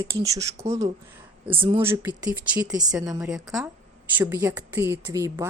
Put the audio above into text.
Закінчу школу, зможу піти вчитися на моряка, щоб, як ти, твій батько.